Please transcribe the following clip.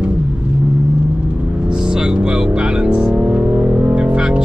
So well balanced. In fact,